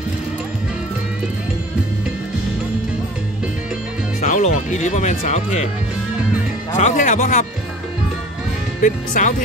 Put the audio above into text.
สาวหลอกอีหลีบ่แม่นสาวแท้ สาวแท้บ่ครับ เป็นสาวแท้